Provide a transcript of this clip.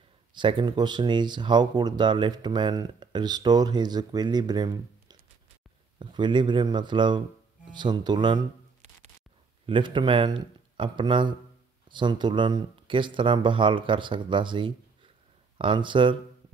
Second question is, how could the liftman restore his equilibrium? Equilibrium مطلب سنتلن۔ لفٹ مین اپنا سنتلن کس طرح بحال کر سکدا سی؟ آنسر۔